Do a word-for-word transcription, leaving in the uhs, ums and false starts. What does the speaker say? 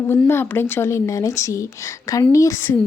உண்மை அப்படின்னு சொல்லி நினச்சி கண்ணீர் சிந்தி.